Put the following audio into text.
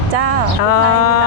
จ้า อ๋อ